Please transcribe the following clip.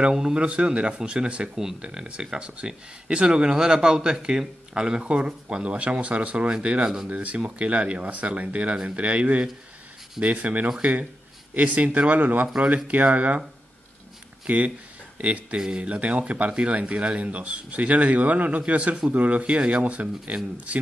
Un número c donde las funciones se junten en ese caso, ¿sí? Eso lo que nos da la pauta es que a lo mejor cuando vayamos a resolver la integral donde decimos que el área va a ser la integral entre a y b de f menos g, ese intervalo lo más probable es que haga que la tengamos que partir la integral en dos. ¿Sí? Ya les digo, igual no quiero hacer futurología, digamos, sin